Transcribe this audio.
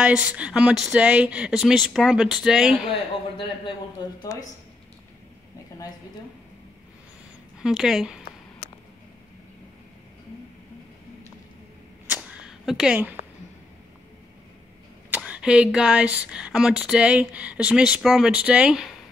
Guys, I'm on today. It's me, Spawn, but today. Go over there and play with the toys. Make a nice video. Okay. Okay. Hey guys, I'm on today. It's me, Spawn, but today.